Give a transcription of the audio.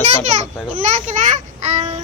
ఇందాకరా.